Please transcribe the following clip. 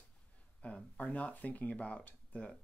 are not thinking about the